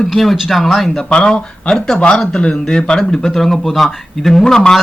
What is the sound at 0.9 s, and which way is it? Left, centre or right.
Speech, left.